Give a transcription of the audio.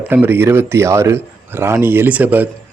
September 26 Rani Elizabeth.